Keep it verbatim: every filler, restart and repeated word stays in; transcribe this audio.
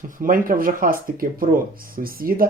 Майнкрафт жахастики про сусіда.